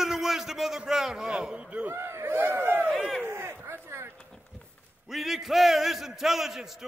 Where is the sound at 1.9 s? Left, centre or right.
Right.